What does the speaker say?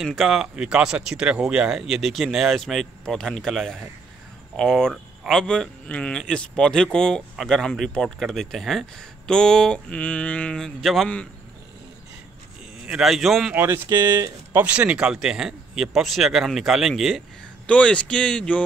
इनका विकास अच्छी तरह हो गया है। ये देखिए नया इसमें एक पौधा निकल आया है। और अब इस पौधे को अगर हम रिपोर्ट कर देते हैं तो जब हम राइजोम और इसके पफ से निकालते हैं, ये पफ से अगर हम निकालेंगे तो इसके जो